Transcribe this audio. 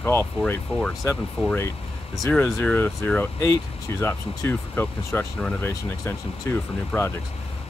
Call 484-748-0008. Choose option 2 for Cope Construction and Renovation, extension 2 for new projects.